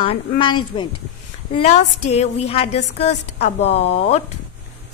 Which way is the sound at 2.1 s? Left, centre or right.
Left.